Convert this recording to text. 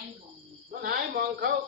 มันหายมองเขา